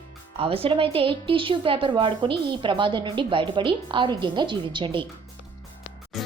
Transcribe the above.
అవసరమైతే tissue paper వాడుకుని ఈ ప్రమాదం నుండి బయటపడి ఆరోగ్యంగా జీవించండి.